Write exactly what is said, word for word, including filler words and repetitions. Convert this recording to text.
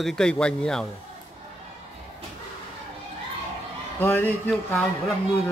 Cái cây của anh như thế nào rồi? Cây đi chiều cao có năm mươi.